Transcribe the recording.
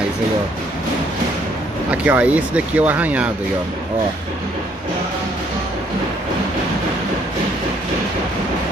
Aí, ó. Aqui, ó, esse daqui é o arranhado aí, ó. Ó.